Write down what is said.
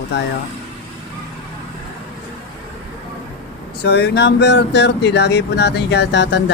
Tayo. So yung number 30, lagi po natin itatanda.